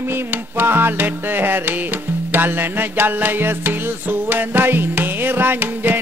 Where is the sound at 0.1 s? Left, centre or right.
Right.